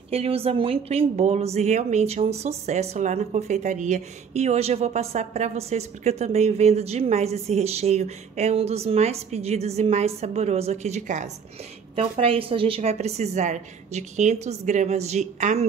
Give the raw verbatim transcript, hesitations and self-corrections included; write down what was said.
Ele usa muito em bolos e realmente é um sucesso lá na confeitaria. E hoje eu vou passar para vocês porque eu também vendo demais esse recheio. É um dos mais pedidos e mais saboroso aqui de casa. Então, para isso, a gente vai precisar de quinhentos gramas de amendoim.